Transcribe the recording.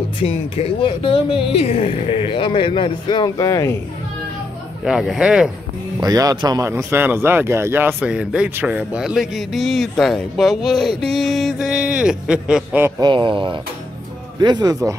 14K, what the man? Yeah, I'm at 97 thing. Y'all can have. Well, y'all talking about them sandals I got. Y'all saying they trash, but look at these things. But what these is? This is a